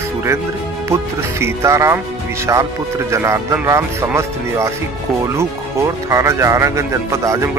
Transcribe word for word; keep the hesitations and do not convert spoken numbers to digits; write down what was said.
सुरेंद्र पुत्र सीताराम, विशाल पुत्र जनार्दन राम, समस्त निवासी कोल्हू खोर, थाना जहानागंज, जनपद आजमगढ़।